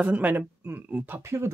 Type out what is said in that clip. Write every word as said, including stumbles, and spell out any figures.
Da sind meine Papiere.